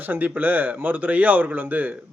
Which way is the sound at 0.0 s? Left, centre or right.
Right.